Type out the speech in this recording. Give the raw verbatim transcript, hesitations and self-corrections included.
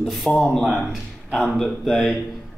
The farmland, and that they